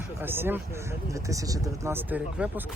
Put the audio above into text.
А7, 2019 рік випуску.